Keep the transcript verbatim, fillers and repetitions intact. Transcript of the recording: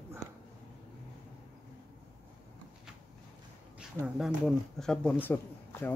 ด้านบนนะครับบนสุดแถว